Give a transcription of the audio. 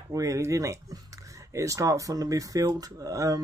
Really, didn't it? It started from the midfield.